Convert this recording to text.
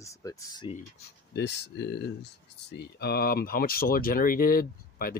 Let's see. This is, let's see, how much solar generated by the